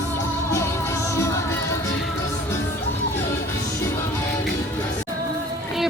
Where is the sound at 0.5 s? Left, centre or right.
Left.